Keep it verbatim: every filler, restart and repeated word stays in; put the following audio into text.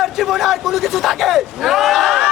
জীবনে আর কোনো কিছু থাকে?